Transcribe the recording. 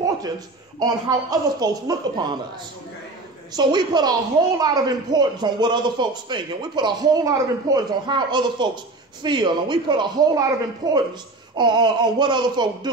Importance on how other folks look upon us. So we put a whole lot of importance on what other folks think, and we put a whole lot of importance on how other folks feel, and we put a whole lot of importance on what other folks do.